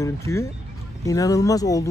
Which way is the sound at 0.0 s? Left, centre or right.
Centre.